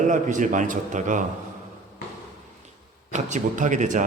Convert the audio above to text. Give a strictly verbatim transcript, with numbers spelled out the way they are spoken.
달러 빚을 많이 졌다가 갚지 못하게 되자.